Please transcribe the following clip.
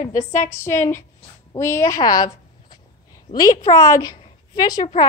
The section, we have Leapfrog, Fisher-Price.